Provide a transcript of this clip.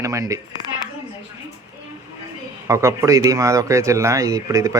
మండి. ఒకప్పుడు ఇది మాది ఒకే జిల్లా, ఇది ఇప్పుడు ఇది.